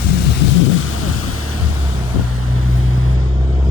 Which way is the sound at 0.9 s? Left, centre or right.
Left.